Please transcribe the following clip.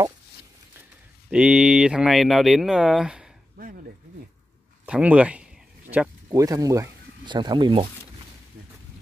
Thì thằng này nó đến tháng 10, chắc cuối tháng 10 sang tháng 11.